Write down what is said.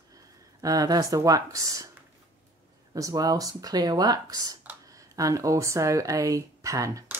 There's the wax as well, some clear wax, and also a pen.